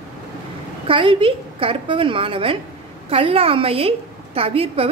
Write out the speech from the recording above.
கல்வி கற்பவன் மாணவன், கல்லாமையை தவிர்ப்பவன்.